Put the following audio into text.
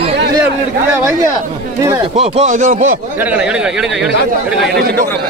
போ போ, இதோ போ. எடுங்க எடுங்க எடுங்க எடுங்க எடுங்க.